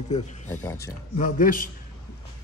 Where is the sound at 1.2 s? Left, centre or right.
Left.